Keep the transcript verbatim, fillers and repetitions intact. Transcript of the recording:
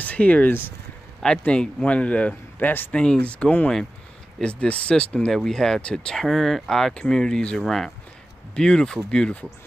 Here is, I think, one of the best things going is this system that we have to turn our communities around. Beautiful, beautiful.